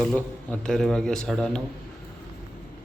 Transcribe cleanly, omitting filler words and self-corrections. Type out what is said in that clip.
ચલો, અત્યારે વાગ્યા 9:30.